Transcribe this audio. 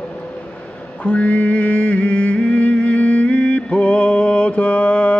Qui potest.